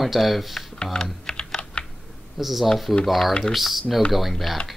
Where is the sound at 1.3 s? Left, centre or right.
Centre.